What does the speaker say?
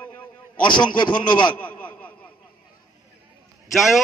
অসংখ্য ধন্যবাদ। যাই হোক।